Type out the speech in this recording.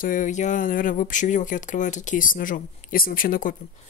То я, наверное, выпущу видео, как я открываю этот кейс с ножом, если вообще накопим.